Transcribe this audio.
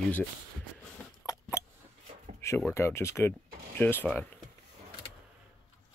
Use it. Should work out just good, just fine.